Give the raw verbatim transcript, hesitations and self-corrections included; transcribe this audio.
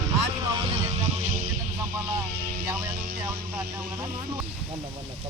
ఆది మా వాళ్ళు చేశారు, ఎందుకు ఇతన్ని చంపాలా? యాభై అడుగులు యాభై అడుగులు అన్నాము కదా.